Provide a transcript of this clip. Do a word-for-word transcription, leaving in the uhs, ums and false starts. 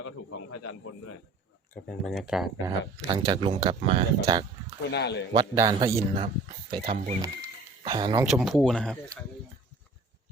ก็ถูกของพระอาจารย์พลด้วย ก็เป็นบรรยากาศนะครับ หลังจากลุงกลับมาจาก พูดหน้าเลย วัดดานพระอินทร์นะครับ ไปทำบุญ หาน้องชมพู่นะครับ